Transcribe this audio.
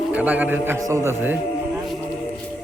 কাটাকাটির কাজ চলতেছে।